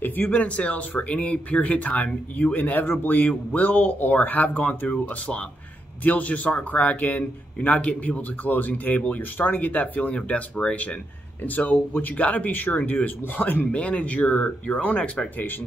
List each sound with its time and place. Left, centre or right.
0.0 s speech: left
6.0 s speech: left